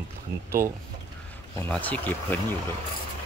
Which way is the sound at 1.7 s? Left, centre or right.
Centre.